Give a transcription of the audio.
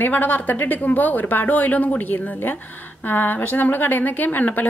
ഈ വട വറുത്തിട്ട് എടുക്കുമ്പോൾ ഒരുപാട് ഓയിലൊന്നും കുടിക്കുന്നില്ല. പക്ഷെ നമ്മൾ കടയിൽ നിന്നൊക്കെ എണ്ണപ്പലഹാരം.